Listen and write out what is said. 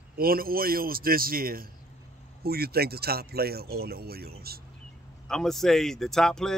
On the Orioles this year, who you think the top player on the Orioles? I'm going to say the top player.